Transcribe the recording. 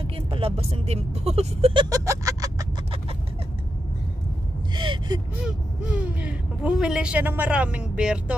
Yan palabas ng dimples. Bumili siya ng maraming beer to.